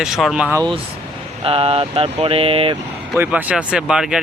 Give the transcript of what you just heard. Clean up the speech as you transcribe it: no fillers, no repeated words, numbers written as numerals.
Sharma house, তারপরে ওই পাশে আছে বার্গার।